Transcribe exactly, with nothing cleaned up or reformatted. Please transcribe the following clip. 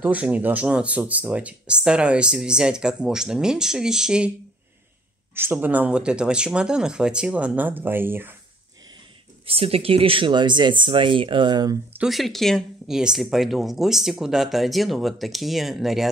Тоже не должно отсутствовать. Стараюсь взять как можно меньше вещей, чтобы нам вот этого чемодана хватило на двоих. Все-таки решила взять свои э, туфельки. Если пойду в гости куда-то, одену вот такие нарядные.